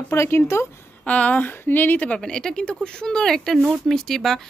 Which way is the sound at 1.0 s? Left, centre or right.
Centre.